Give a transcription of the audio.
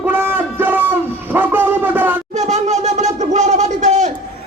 জেলার সকল উপজেলা বাংলাদেশ নেত্রকোনার মাটিতে।